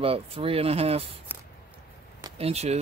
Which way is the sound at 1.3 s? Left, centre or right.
Centre.